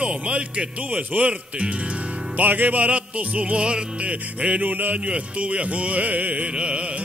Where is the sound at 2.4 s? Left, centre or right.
Right.